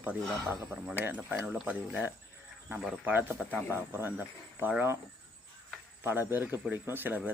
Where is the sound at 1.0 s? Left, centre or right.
Right.